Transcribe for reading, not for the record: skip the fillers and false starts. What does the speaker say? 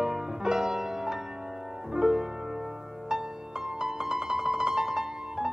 (no speech)